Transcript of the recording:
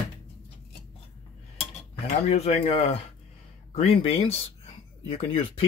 And I'm using green beans. You can use pea.